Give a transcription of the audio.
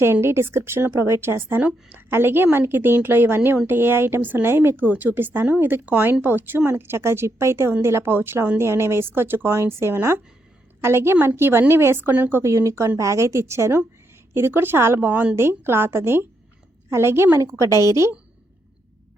చేయండి, డిస్క్రిప్షన్లో ప్రొవైడ్ చేస్తాను. అలాగే మనకి దీంట్లో ఇవన్నీ ఉంటాయి, ఏ ఐటమ్స్ ఉన్నాయో మీకు చూపిస్తాను. ఇది కాయిన్ పౌచ్, మనకి చక్కగా జిప్ అయితే ఉంది, ఇలా పౌచ్లా ఉంది, ఏమైనా వేసుకోవచ్చు కాయిన్స్ ఏమైనా. అలాగే మనకి ఇవన్నీ వేసుకోవడానికి ఒక యూనికార్న్ బ్యాగ్ అయితే ఇచ్చారు. ఇది కూడా చాలా బాగుంది క్లాత్ అది. అలాగే మనకి ఒక డైరీ.